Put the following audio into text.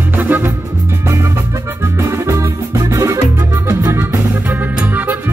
(no speech)